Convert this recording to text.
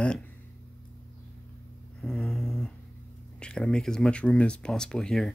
Just gotta make as much room as possible here.